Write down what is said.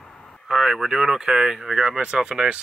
All right, we're doing okay. I got myself a nice